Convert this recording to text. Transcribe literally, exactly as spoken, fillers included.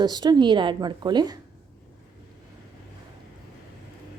ಅಷ್ಟು ನೀರು ಆ್ಯಡ್ ಮಾಡ್ಕೊಳ್ಳಿ.